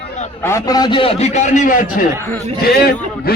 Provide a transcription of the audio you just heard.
આપણા જે અધિકારની વાત છે, જે.